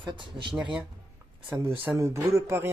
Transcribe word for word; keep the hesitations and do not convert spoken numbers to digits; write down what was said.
En fait, je n'ai rien. Ça me, ça me brûle pas rien.